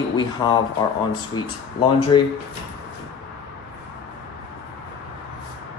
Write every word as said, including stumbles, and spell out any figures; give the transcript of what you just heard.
We have our ensuite laundry.